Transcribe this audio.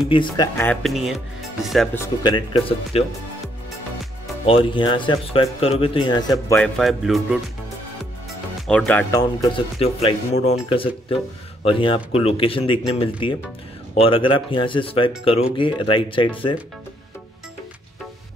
भी इसका ऐप नहीं है जिससे आप इसको कनेक्ट कर सकते हो। और यहाँ से आप स्वाइप करोगे तो यहाँ से आप वाईफाई, ब्लूटूथ और डाटा ऑन कर सकते हो, flight mode on कर सकते हो। और यहाँ आपको लोकेशन देखने मिलती है। और अगर आप यहाँ से स्वाइप करोगे राइट साइड से।